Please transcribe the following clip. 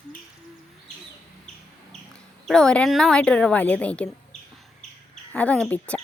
ഇവിടെ ഒരെണ്ണമായിട്ടൊരു വലുത് നിൽക്കുന്നു, അതങ്ങ് പിച്ച.